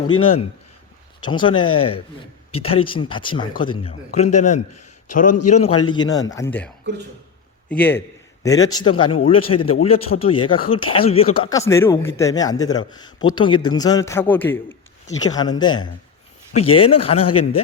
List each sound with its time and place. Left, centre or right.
0.2 s a man's voice: centre
5.9 s speech: centre
7.7 s a man's voice: centre